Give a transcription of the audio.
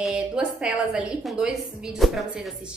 Duas telas ali com dois vídeos pra vocês assistirem.